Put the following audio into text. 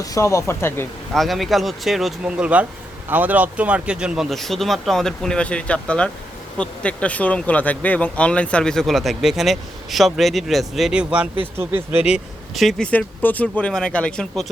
সব অফার থাকবে। আগামীকাল হচ্ছে রোজ মঙ্গলবার, আমাদের অত্র মার্কেট জোন বন্ধ, শুধুমাত্র আমাদের পূর্ণিমাশারি চারতলার প্রত্যেকটা শোরুম খোলা থাকবে এবং অনলাইন সার্ভিসও খোলা থাকবে। এখানে সব ready dress, ready one piece, two piece, ready three পিসের প্রচুর পরিমাণে কালেকশন, প্রচুর।